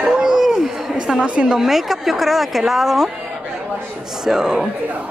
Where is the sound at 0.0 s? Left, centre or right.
Centre.